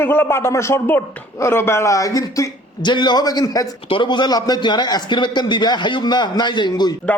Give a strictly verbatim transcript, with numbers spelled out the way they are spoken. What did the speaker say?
এগুলো বাদামের শরবত। আরে বেড়া, কিন্তু তুই জেললে হবে কিন্তু তোরে বোঝাই লাভ নাই। তুই আরে আইসক্রিম একখান দিবি, হাইউম না নাই যাইম গই।